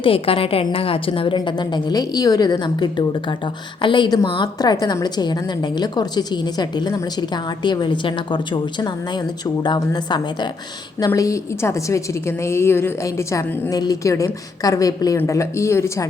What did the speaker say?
തേക്കാനായിട്ട് എണ്ണ കാച്ചുന്നവരുണ്ടെന്നുണ്ടെങ്കിൽ ഈ ഒരു ഇത് നമുക്ക് ഇട്ട് കൊടുക്കാം കേട്ടോ. അല്ല ഇത് മാത്രമായിട്ട് നമ്മൾ ചെയ്യണമെന്നുണ്ടെങ്കിൽ കുറച്ച് ചീനച്ചട്ടിയിൽ നമ്മൾ ശരിക്കും ആട്ടിയ വെളിച്ചെണ്ണ കുറച്ച് ഒഴിച്ച് നന്നായി ഒന്ന് ചൂടാവുന്ന സമയത്ത് നമ്മൾ ഈ ചതച്ച് വെച്ചിരിക്കുന്ന ഈ ഒരു അതിന്റെ നെല്ലിക്കയുടെയും കറിവേപ്പിലയും ഉണ്ടല്ലോ, ഈ ഒരു